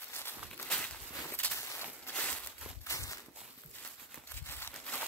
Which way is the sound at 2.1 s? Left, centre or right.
Left.